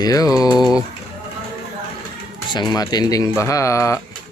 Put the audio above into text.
Yo. Isang matinding baha.